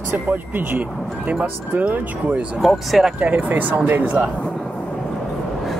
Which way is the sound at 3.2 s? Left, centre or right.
Right.